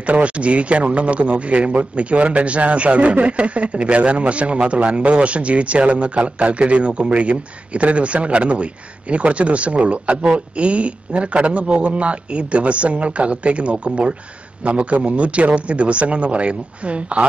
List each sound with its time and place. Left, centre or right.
0.0 s a man's voice: right